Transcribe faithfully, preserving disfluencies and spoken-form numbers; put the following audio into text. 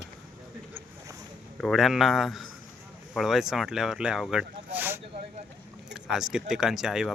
एवढ्यांना पळवायचं म्हटल्यावर लय अवघड. आज कित्येकांचे आई बाप.